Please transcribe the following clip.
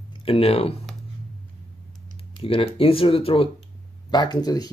And now you're gonna insert the throat back into the